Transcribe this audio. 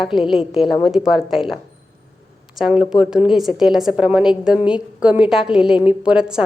टाकलेलं आहे तेलामध्ये परतायला. चांगलं परतून घ्यायचं. तेलाचं प्रमाण एकदम मी कमी टाकलेलं आहे, मी परत सांग.